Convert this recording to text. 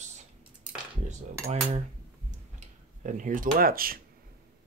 Here's the liner, and here's the latch.